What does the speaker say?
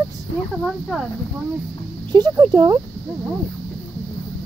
Samantha loves dogs as long as... She's a good dog. You're right.